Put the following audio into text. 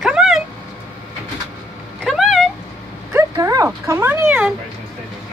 Come on. Come on. Good girl. Come on in.